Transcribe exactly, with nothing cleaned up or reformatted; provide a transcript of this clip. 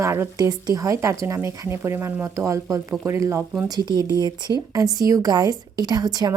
আরও টেস্টি হয়, তার জন্য আমি এখানে পরিমাণ মতো অল্প অল্প করে লবণ ছিটিয়ে দিয়েছি। And C you guys, এটা হচ্ছে আমার।